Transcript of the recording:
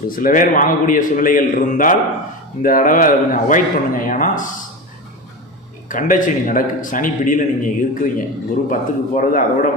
ஒரு சில பேர் வாங்கக்கூடிய சூழ்நிலைகள் இருந்தால் இந்த தடவை அதை கொஞ்சம் அவாய்ட் பண்ணுங்கள். ஏன்னா கண்டச்சனி நடக்கு, சனி பிடியில் நீங்கள் இருக்கிறீங்க. குரு 10க்கு போகிறது அதோட.